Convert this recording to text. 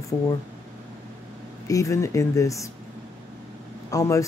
For, even in this almost